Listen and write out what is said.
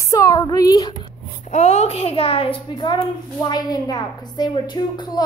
Sorry. Okay, guys, we got them widened out because they were too close.